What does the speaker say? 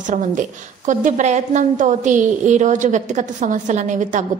అవసరం ఉంది. కొద్ది ప్రయత్నంతో ఈరోజు వ్యక్తిగత సమస్యలు అనేవి తగ్గుతాయి.